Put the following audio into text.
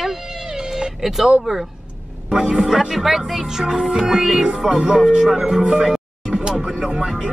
It's over. Happy birthday, Chuy.